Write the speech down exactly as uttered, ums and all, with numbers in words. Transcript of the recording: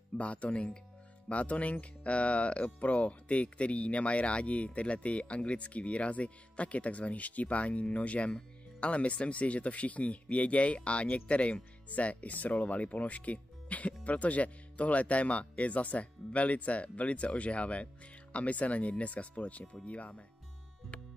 Batoning. Batoning eh, pro ty, kteří nemají rádi tyhle ty anglické výrazy, tak je takzvaný štípání nožem. Ale myslím si, že to všichni vědějí a některým se i srolovaly ponožky. Protože tohle téma je zase velice, velice ožehavé a my se na něj dneska společně podíváme.